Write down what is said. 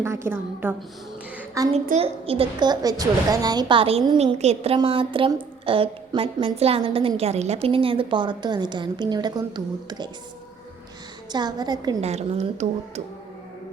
ഉണ്ടാക്കിയതാണ് കേട്ടോ. എന്നിട്ട് ഇതൊക്കെ വെച്ച് കൊടുക്കുക. ഞാനീ പറയുന്നത് നിങ്ങൾക്ക് എത്രമാത്രം മനസ്സിലാകുന്നുണ്ടെന്ന് എനിക്കറിയില്ല. പിന്നെ ഞാനിത് പുറത്ത് വന്നിട്ടാണ്. പിന്നെ ഇവിടെയൊക്കെ ഒന്ന് തൂത്ത് ഗൈസ്, ചവറൊക്കെ ഉണ്ടായിരുന്നു, അങ്ങനെ തൂത്തു.